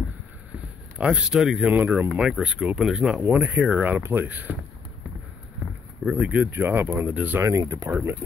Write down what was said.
I've studied him under a microscope and there's not one hair out of place. Really good job on the designing department.